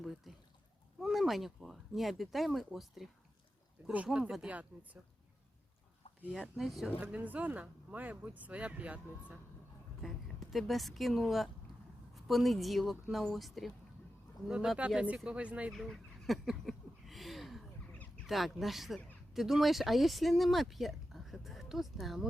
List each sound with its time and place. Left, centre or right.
0.0 s pour: centre
1.0 s speech: centre
3.9 s speech: centre
6.4 s speech: centre
7.0 s speech: centre
10.0 s speech: centre
14.8 s speech: centre
15.7 s a sound: centre
17.9 s duck: centre
18.3 s speech: centre